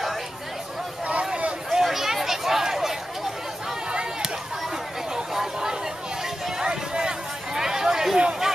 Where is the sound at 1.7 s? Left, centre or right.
Centre.